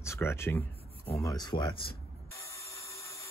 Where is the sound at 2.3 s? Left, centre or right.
Centre.